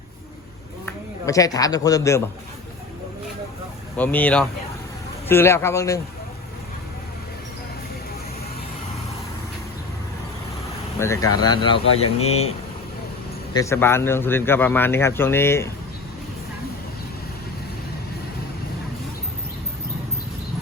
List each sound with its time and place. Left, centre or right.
0.9 s speech: centre
3.9 s speech: centre
11.0 s speech: centre